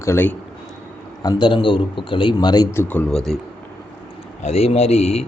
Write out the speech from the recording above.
அந்தரங்க உறுப்புகளை மறைத்து கொள்வது. அதே மாதிரி.